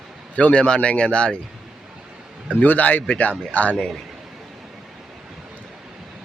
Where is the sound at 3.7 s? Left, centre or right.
Centre.